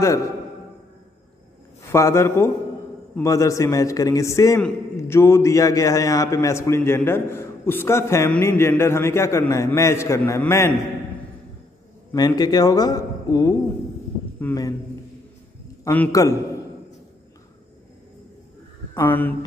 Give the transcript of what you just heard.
Father को mother से match करेंगे। सेम जो दिया गया है यहाँ पे मैस्कुलिन जेंडर, उसका फेमिनिन जेंडर हमें क्या करना है, मैच करना है। मैन, मैन के क्या होगा, वुमेन। Uncle, aunty.